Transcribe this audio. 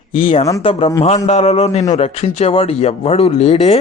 ఈ అనంత బ్రహ్మాండాలలో నిన్ను రక్షించేవాడు ఎవ్వడూ లేడే.